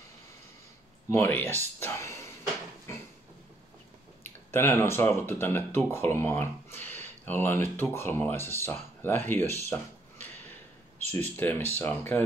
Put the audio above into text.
Morjesta. Tänään on saavuttu tänne Tukholmaan ja ollaan nyt tukholmalaisessa lähiössä. Systeemissä on.